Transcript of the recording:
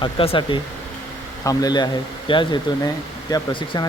हक्कासाठी थांबलेले आहे. त्याच हेतूने त्या प्रशिक्षणा.